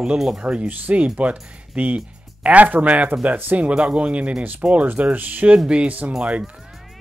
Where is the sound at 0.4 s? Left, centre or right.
Right.